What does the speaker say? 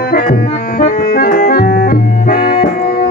(no speech)